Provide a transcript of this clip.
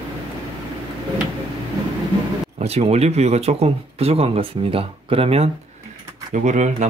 지금 올리브유가 조금 부족한 것 같습니다. 그러면 요거를